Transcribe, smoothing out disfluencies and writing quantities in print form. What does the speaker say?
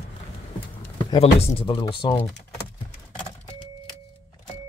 Have a listen to the little song.